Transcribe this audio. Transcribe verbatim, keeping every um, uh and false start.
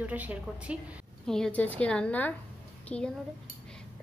ভিডিওটা শেয়ার করছি। এই হচ্ছে আজকে রান্না, কি জানো রে।